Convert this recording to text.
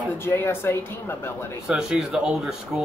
The JSA team ability. So she's the older school.